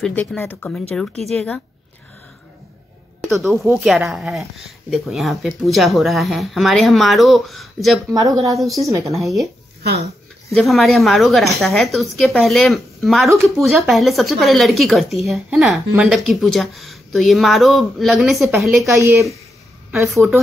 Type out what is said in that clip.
फिर देखना है तो कमेंट जरूर कीजिएगा। तो दो हो क्या रहा है, देखो यहाँ पे पूजा हो रहा है। हमारे यहाँ मारो, जब मारो गराता है उसी समय करना है ये। हाँ, जब हमारे यहाँ मारो गराता है तो उसके पहले मारो की पूजा पहले सबसे पहले लड़की करती है, है ना, मंडप की पूजा। तो ये मारो लगने से पहले का ये फोटो।